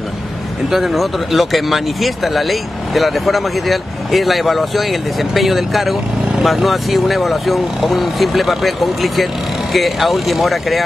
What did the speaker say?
Entonces nosotros lo que manifiesta la ley de la reforma magisterial es la evaluación en el desempeño del cargo, más no así una evaluación con un simple papel, con un cliché que a última hora crea.